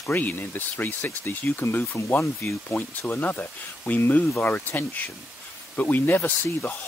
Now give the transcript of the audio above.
Screen in this 360, so you can move from one viewpoint to another. We move our attention, but we never see the